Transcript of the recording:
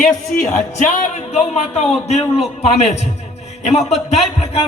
80,000 ગૌ માતાઓ દેવલોક પામે છે. એમાં બધા પ્રકાર.